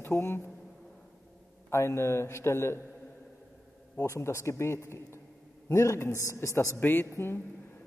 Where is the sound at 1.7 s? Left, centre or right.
Left.